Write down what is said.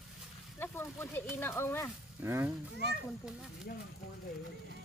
Nó phun phun thì in ông nè. Nó phun phun.